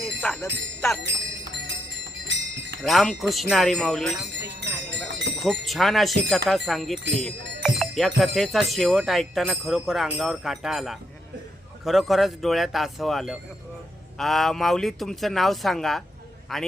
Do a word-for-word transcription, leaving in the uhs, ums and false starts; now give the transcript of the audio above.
चालत चालत. रामकृष्ण हरी माऊली. खूप छान अशी कथा सांगितली. या कथेचा शेवट ऐकताना खरोखर अंगावर काटा आला, खरोखरच डोळ्यात आसव आलं. आ, माऊली, तुमचं नाव सांगा. आणि.